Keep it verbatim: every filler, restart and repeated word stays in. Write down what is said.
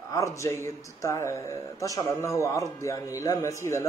عرض جيد، تشعر أنه عرض يعني لا مثيل له.